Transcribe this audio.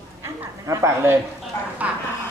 อ้าปากเลย ปาก